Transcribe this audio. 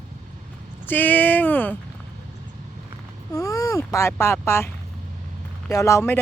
จริง ไปไปไป เดี๋ยวเราไม่ได้